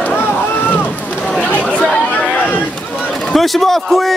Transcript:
Push him off, Queen!